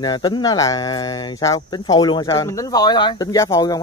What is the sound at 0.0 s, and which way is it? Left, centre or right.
Speech, centre.